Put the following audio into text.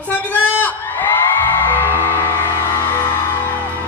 감사합니다.